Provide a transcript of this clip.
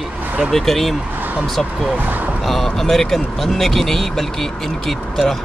रब करीम हम सबको अमेरिकन बनने की नहीं बल्कि इनकी तरह।